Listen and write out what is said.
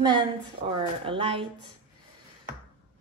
Or a light.